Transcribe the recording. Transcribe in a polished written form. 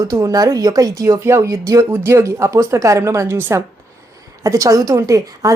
ఉన్నారు ఈ యొక్క ఇథియోపియా ఉద్యోగి అపోస్తల కార్యంలో మనం చూసాం. అయితే చదువుతూ ఉంటే ఆ